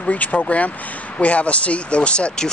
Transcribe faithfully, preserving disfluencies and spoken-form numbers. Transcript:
Reach program, we have a seat that was set to